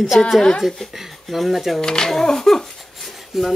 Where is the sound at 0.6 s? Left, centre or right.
Centre.